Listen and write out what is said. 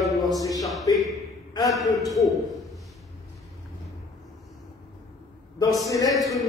Vouloir s'écharper un peu trop. Dans ses lettres,